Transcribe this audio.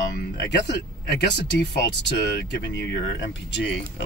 I guess it defaults to giving you your MPG.